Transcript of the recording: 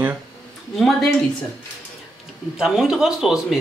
Uma delícia. Tá muito gostoso mesmo.